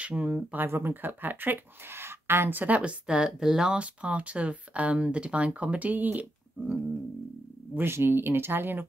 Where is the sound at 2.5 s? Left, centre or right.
Right.